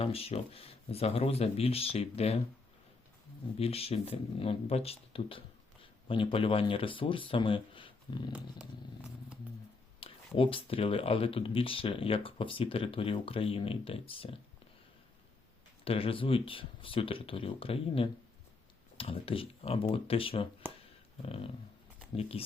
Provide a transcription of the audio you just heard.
Що загроза більше йде, ну, бачите, тут маніпулювання ресурсами, обстріли, але тут більше як по всій території України йдеться. Тероризують всю територію України, але те, або те, що якісь.